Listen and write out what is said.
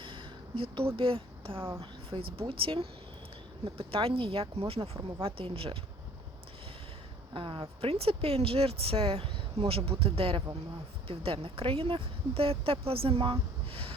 в Ютубі та Фейсбуці на питання, як можна формувати інжир. В принципі, інжир — це може бути деревом в південних країнах, де тепла зима.